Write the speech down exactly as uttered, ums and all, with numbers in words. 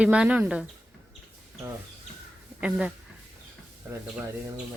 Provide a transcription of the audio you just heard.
അഭിമാനമുണ്ടോ? ആ. എന്താ? അല്ല, എന്റെ ഭാര്യ ഇങ്ങനെ.